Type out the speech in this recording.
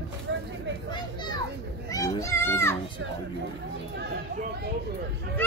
They're going to argue with me.